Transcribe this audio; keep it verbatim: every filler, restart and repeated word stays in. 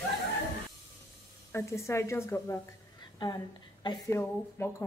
Okay, so I just got back and I feel more comfortable.